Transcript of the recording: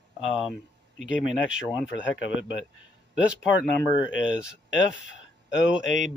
He gave me an extra one for the heck of it, but this part number is FOAB